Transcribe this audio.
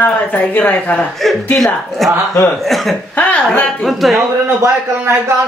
लावायचा गिरायकाला तिला. हा राहते. नवऱ्यानं बायकाला नाही.